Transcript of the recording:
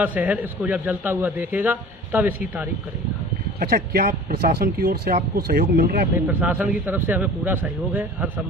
शहर इसको जब जलता हुआ देखेगा तब इसकी तारीफ करेगा। अच्छा, क्या प्रशासन की ओर से आपको सहयोग मिल रहा है? नहीं, प्रशासन की तरफ से हमें पूरा सहयोग है। हर।